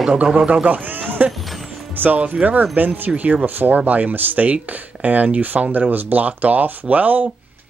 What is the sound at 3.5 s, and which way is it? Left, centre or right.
Speech, right.